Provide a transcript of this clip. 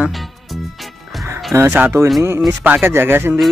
Satu ini sepaket ya guys, ini.